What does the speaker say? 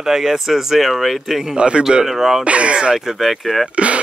I guess they are waiting. I think turn around and cycle back. Yeah.